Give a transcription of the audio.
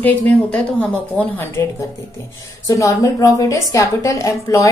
में होता है तो हम अपॉन 100 कर देते हैं। So normal profit is capital employed.